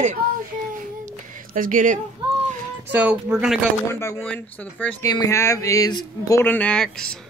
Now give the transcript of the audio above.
Let's get it. So we're gonna go one by one. So the first game we have is Golden Axe.